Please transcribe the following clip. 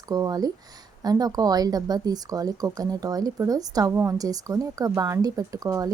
తీసుకోవాలి. అండ్ ఒక ఆయిల్ డబ్బా తీసుకోవాలి, కోకోనట్ ఆయిల్. ఇప్పుడు స్టవ్ ఆన్ చేసుకొని ఒక బాండి పెట్టుకోవాలి.